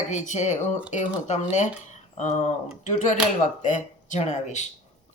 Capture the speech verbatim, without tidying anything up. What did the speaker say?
છે હું એ હું તમને ટ્યુટોરિયલ વખતે જણાવીશ.